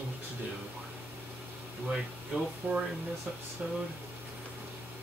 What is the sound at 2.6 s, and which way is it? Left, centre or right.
Speech, right.